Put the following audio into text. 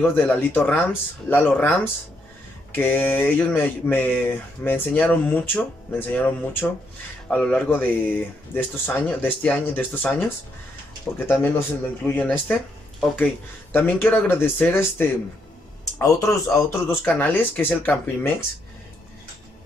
De Lalito Rams, Lalo Rams, que ellos me enseñaron mucho, a lo largo de estos años, porque también lo incluyo en este. Ok, también quiero agradecer a otros dos canales, que es el Campimex.